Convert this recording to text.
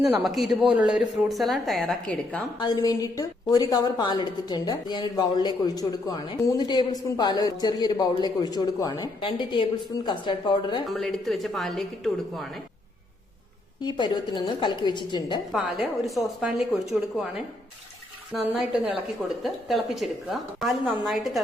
ഇന്ന് നമുക്ക് ഇതുപോലുള്ള ഒരു ഫ്രൂട്ട് സലാഡ് തയ്യാറാക്കി എടുക്കാം. അതിന് വേണ്ടിയിട്ട് ഒരു കവർ പാലെടുത്തിട്ടുണ്ട്. ഞാനൊരു ബൗളിലേക്ക് ഒഴിച്ചു കൊടുക്കുവാണ്. 3 ടേബിൾ സ്പൂൺ പാല് ചെറിയൊരു ബൗളിലേക്ക് ഒഴിച്ചു കൊടുക്കുവാണ്. 2 table spoon custard powder നമ്മൾ എടുത്തു വെച്ച പാലിലേക്ക് ഇട്ട് കൊടുക്കുവാണ്. ഈ പരുവത്തിനൊന്ന് കലക്കി വെച്ചിട്ടുണ്ട്. പാല് ഒരു സോസ് പാനിലേക്ക് ഒഴിച്ചു കൊടുക്കുവാണ്. നന്നായിട്ടൊന്ന് ഇളക്കി കൊടുത്ത് തിളപ്പിച്ചെടുക്കുക. പാല് നന്നായിട്ട്